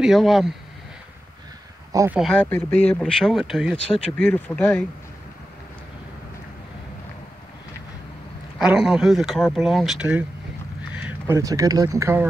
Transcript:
Video, I'm awful happy to be able to show it to you. It's such a beautiful day. I don't know who the car belongs to, but it's a good looking car.